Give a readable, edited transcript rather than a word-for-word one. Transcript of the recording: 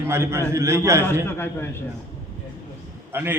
મારી પાસેથી લઈ ગયા છે અને.